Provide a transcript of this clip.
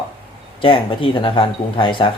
แจ้งไปที่ธนาคารกรุงไทยสา